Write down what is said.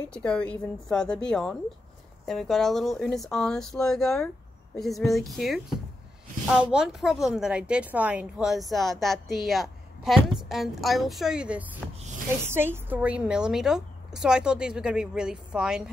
To go even further beyond. Then we've got our little Unus Annus logo, which is really cute. One problem that I did find was that the pens, and I will show you this, they say 3mm, so I thought these were going to be really fine.